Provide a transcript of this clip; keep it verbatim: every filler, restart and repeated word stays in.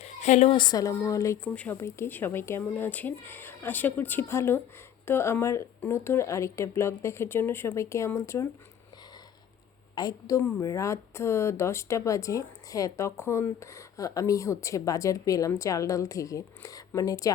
Hello, আসসালামু আলাইকুম সবাইকে। সবাই কেমন আছেন? আশা করছি ভালো। তো আমার নতুন আরেকটা ব্লগ দেখার জন্য সবাইকে আমন্ত্রণ। একদম রাত দশটা বাজে, হ্যাঁ, তখন আমি হচ্ছে বাজার পেলাম চাল ডাল থেকে, মানে।